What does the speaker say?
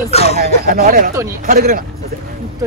はいはいはい。あれやろ。本当に。軽くが。すいません。